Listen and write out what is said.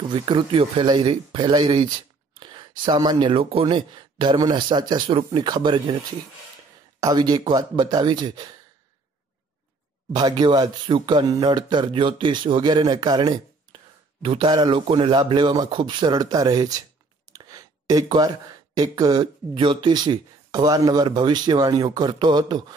વિકૃતિઓ ફેલાઈ રહી છે. સામાન્ય લોકોને ધર્મના સાચા સ્વરૂપની ખબર જ નથી. આવી જ એક વાત બતાવી છે. ભાગ્યવાદ, શુકન, નડતર, જ્યોતિષ વગેરેના કારણે ધૂતારા લોકોને લાભ લેવામાં ખૂબ સરળતા રહે છે. એકવાર એક જ્યોતિષી અવારનવાર ભવિષ્યવાણીઓ કરતો હતો.